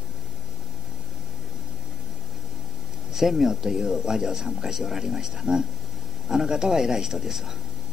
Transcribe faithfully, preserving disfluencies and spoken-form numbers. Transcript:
仙妙という和上さん、昔おられましたな。あの方は偉い人ですわ。